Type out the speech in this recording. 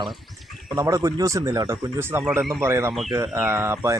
അപ്പോൾ നമ്മുടെ കുഞ്ഞൂസ് ഇന്നില്ല കേട്ടോ. കുഞ്ഞൂസ് നമ്മളോട് എന്നും പറയും നമുക്ക് അപ്പം.